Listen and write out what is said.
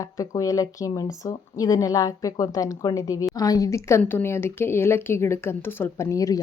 ಹಾಕಬೇಕು, ಏಲಕ್ಕಿ, ಮೆಣಸು ಇದನ್ನೆಲ್ಲ ಹಾಕಬೇಕು ಅಂತ ಅಂದ್ಕೊಂಡಿದ್ದೀವಿ. ಇದಕ್ಕಂತೂ ಅದಕ್ಕೆ ಏಲಕ್ಕಿ ಗಿಡಕ್ಕಂತೂ ಸ್ವಲ್ಪ ನೀರು.